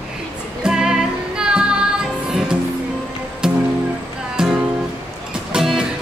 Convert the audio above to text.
時間の進むこと。